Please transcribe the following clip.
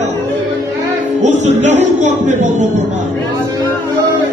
उस लहू को अपने बदनों पर मार।